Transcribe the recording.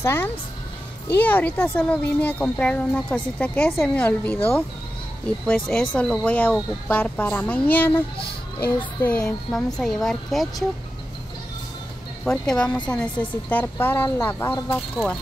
Sam's. Y ahorita solo vine a comprar una cosita que se me olvidó. Y pues eso lo voy a ocupar para mañana. Vamos a llevar ketchup porque vamos a necesitar para la barbacoa.